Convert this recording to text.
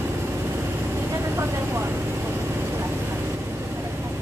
你那边放电话，我们出来。